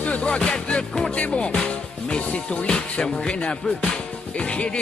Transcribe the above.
2, 3, 4, le compte est bon. Mais c'est au lit que ça me gêne un peu. Et j'ai des